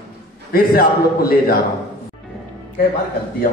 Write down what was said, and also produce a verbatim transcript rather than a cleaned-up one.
फिर से आप लोग को ले जा रहा हूं, कई बार गलतियां।